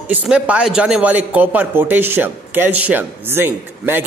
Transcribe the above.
इसमें पाए जाने वाले copper, potassium, calcium, zinc,